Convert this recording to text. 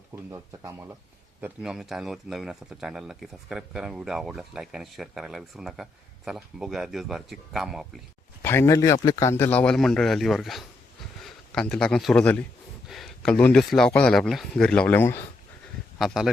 करून जाऊ आजच्या कामाला. तर तुम्ही आमच्या चॅनलवरती नवीन असाल तर चॅनल नक्की सबस्क्राईब करा. व्हिडिओ आवडल्यास लाईक आणि शेअर करायला विसरू नका. चला बघूया दिवसभराची कामं आपली. फायनली आपले कांदे लावायला मंडळी आली बरं का. कांदे लागण सुरू झाली. काल 2 दिवस अवकाळ झाले आपल्या घरी लावल्यामुळं. आता आलं.